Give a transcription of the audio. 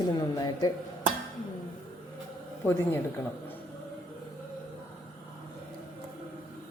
നന്നായിട്ട് പൊതിഞ്ഞെടുക്കണം.